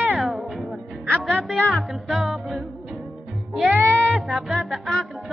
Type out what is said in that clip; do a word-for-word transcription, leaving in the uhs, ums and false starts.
I've got the Arkansas blues. Yes, I've got the Arkansas.